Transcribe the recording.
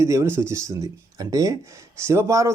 దేవుని సూచిస్తుంది. అంటే శివపార్వతి.